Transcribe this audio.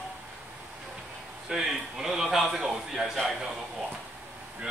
所以我那个时候看到这个，我自己还吓一跳，说哇，原来。